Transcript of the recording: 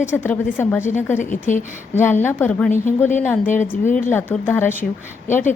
छत्रपती संभाजीनगर इथे जालना, परभणी, हिंगोली, नांदेड, बीड, लातूर, धाराशिव या.